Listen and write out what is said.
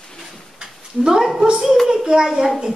No es posible que hayan.